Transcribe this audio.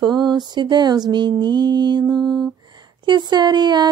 Fosse Deus menino, que seria?